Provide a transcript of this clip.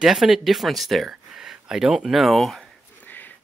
Definite difference there. I don't know.